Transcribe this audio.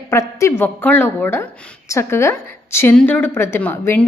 ప్రతి ఒక్కళ్ళు కూడా చక్కగా చంద్రుడి ప్రతిమ వెండి.